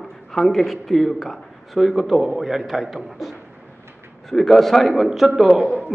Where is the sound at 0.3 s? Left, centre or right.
Centre.